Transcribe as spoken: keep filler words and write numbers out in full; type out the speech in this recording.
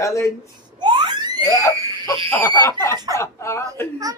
Challenge.